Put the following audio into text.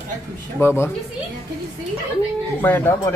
Bơ, bơ. Can you see? Mẹ đó, bơ.